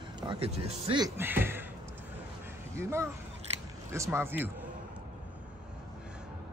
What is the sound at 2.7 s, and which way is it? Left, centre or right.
Speech, centre.